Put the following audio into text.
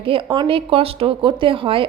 অনেক কষ্ট করতে হয়।